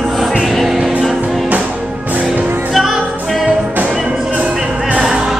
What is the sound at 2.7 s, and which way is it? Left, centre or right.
Music, centre.